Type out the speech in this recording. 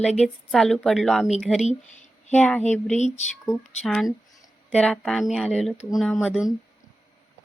लगेच चालू पडलो आम्ही घरी. हे आहे ब्रिज, खूप छान. तर आता आम्ही आलेलो उन्हामधून.